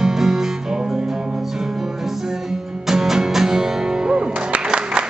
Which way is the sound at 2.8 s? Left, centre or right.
Centre.